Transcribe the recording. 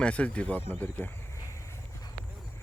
Message দিব আপনাদেরকে।